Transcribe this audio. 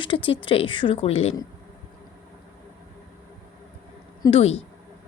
চিত্রে শুরু করিলেন। 2।